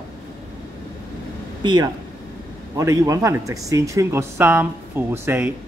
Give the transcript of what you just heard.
B 啦，我哋要揾翻條直線穿過3、-4。